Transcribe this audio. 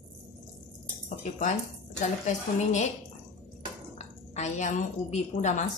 Okey puan, dah lepas 10 minit, ayam ubi pun dah masak.